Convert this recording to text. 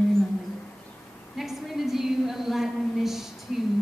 Very lovely. Next, we're going to do a Latin-ish tune.